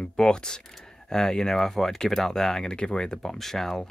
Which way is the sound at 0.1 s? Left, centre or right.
Centre.